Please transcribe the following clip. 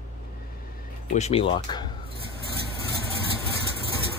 Wish me luck.